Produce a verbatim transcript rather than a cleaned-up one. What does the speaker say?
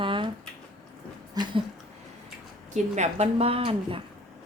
กินแบบบ้านๆค่ะ